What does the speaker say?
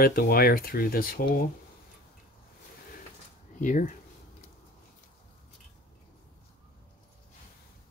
Thread the wire through this hole here.